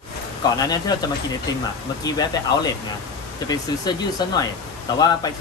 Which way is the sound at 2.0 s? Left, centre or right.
Centre.